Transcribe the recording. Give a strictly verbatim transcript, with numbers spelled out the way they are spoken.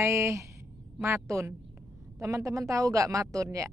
Matun. Teman-teman tahu gak matun ya?